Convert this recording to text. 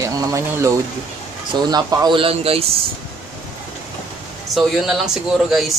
Ang naman yung load. So napakaulan guys. So yun na lang siguro guys.